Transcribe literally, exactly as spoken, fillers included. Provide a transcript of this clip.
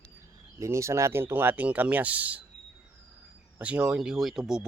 Linisan natin itong ating kamyas. Kasi ho, hindi ho ito bubo.